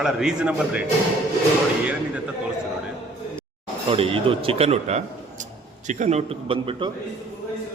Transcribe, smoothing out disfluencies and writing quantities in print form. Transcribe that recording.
ಭಾಳ reasonable rate. ನೋಡಿ, ಏನೇನಿದೆ ಅಂತ ತೋರಿಸ್ತೀನಿ ನೋಡಿ. ನೋಡಿ, ಇದು ಚಿಕನ್ ಊಟ. ಚಿಕನ್ ಊಟಕ್ಕೆ ಬಂದ್ಬಿಟ್ಟು.